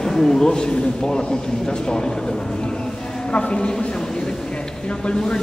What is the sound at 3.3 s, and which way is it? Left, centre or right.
Speech, left.